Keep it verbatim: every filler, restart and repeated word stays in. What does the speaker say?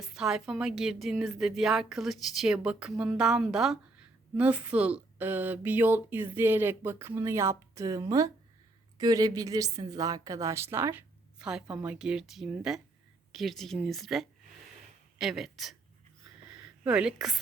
Sayfama girdiğinizde diğer kılıç çiçeği bakımından da nasıl e, bir yol izleyerek bakımını yaptığımı görebilirsiniz arkadaşlar. Sayfama girdiğimde, girdiğinizde. Evet. Böyle kısa.